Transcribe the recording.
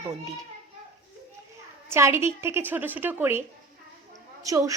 মন্দির। চারিদিক থেকে ছোট ছোট করে।